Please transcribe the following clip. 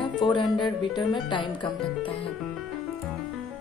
400 beater में time कम लगता है।